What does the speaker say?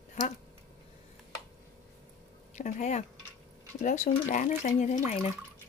Đó. Bạn thấy không? Rớt xuống nước đá nó sẽ như thế này nè.